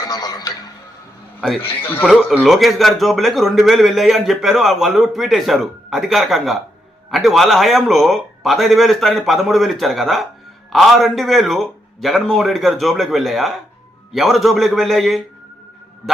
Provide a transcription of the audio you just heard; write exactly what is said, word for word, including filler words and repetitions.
పరిణామాలు ఉంటాయి. అది ఇప్పుడు లోకేష్ గారి జోబులోకి రెండు వేలు వెళ్ళాయి అని చెప్పారు. ఆ వాళ్ళు ట్వీట్ వేశారు అధికారికంగా. అంటే వాళ్ళ హయాంలో పదహైదు వేలు ఇస్తారని పదమూడు వేలు ఇచ్చారు కదా, ఆ రెండు వేలు జగన్మోహన్ రెడ్డి గారి జోబులోకి వెళ్ళాయా? ఎవరి జోబులోకి వెళ్ళాయి?